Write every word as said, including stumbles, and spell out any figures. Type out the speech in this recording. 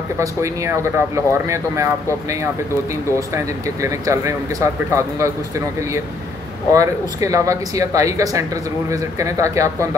आपके पास कोई नहीं है, अगर आप लाहौर में हैं तो मैं आपको अपने यहाँ पे दो तीन दोस्त हैं जिनके क्लिनिक चल रहे हैं, उनके साथ बिठा दूंगा कुछ दिनों के लिए। और उसके अलावा किसी अताई का सेंटर ज़रूर विज़िट करें ताकि आपको।